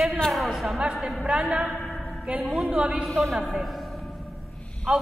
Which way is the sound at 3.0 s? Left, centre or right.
Centre.